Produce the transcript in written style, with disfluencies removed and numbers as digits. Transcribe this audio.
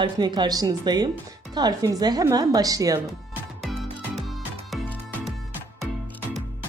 Tarifine karşınızdayım. Tarifimize hemen başlayalım.